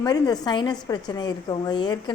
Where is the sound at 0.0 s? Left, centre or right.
Centre.